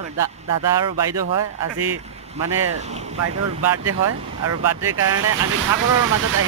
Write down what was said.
দাদা আৰু বাইদেউ হয়। আজি মানে বাইদেউৰ বাৰ্থডে হয় আৰু বাৰ্থডেৰ কাৰণে আমি সাগৰৰ মাজত আহি।